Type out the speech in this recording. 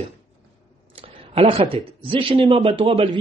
Alachatet. Zeshenema Batora Balvi.